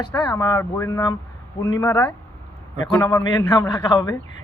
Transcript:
রায়, আমার বউয়ের নাম পূর্ণিমা রায়। এখন আমার মেয়ের নাম রাখা হবে।